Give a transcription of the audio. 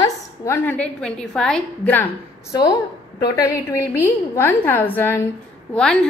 125 gram. So total it will be 1100.